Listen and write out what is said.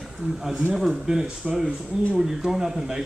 I'd never been exposed. You know, when you're growing up in